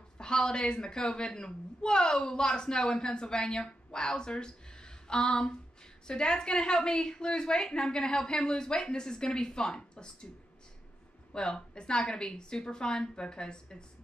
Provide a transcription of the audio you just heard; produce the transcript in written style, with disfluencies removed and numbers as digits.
The holidays and the COVID and whoa, a lot of snow in Pennsylvania. Wowzers. So Dad's gonna help me lose weight and I'm gonna help him lose weight, and this is gonna be fun. Let's do it. Well, it's not gonna be super fun because it's